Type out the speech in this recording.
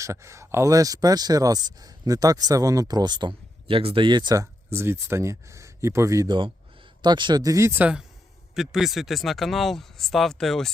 Але ж перший раз не так все воно просто, як здається з відстані і по відео. Так що дивіться, підписуйтесь на канал, ставте ось.